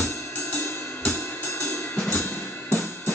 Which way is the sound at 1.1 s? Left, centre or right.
Left.